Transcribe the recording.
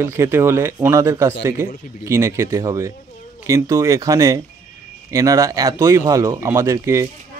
খেতে হলে ওনাদের কাছ থেকে কিনে খেতে হবে, কিন্তু এখানে এনারা এতই ভালো, আমাদেরকে।